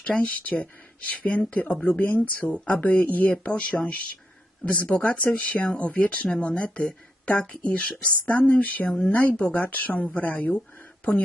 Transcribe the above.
Szczęście, święty oblubieńcu, aby je posiąść, wzbogacę się o wieczne monety, tak iż stanę się najbogatszą w raju,